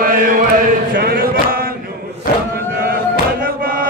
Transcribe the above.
وای چربانو سم د خپل.